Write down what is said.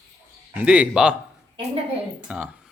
എന്തേ ബാ. എന്റെ പേര്. ആ.